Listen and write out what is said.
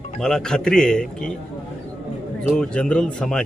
मला खात्री आहे की जो जनरल समाज.